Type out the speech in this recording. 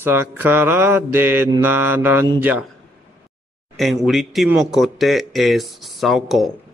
Cáscara de naranja. El último corte es Saoko.